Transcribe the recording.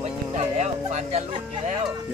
ไปถึงไหนแล้วฟันจะหลุดอยู่แล้ว